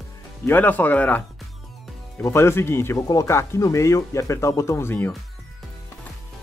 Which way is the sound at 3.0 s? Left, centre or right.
Left.